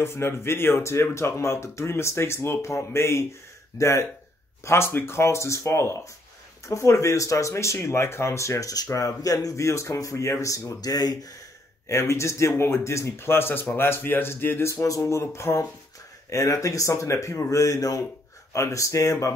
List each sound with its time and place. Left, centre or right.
0.0 s speech: left
10.8 s speech: left
11.9 s speech: left
14.7 s speech: left